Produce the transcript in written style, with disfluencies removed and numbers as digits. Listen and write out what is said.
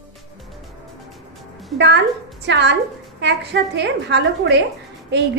ডাল চাল একসাথে ভালো করে এই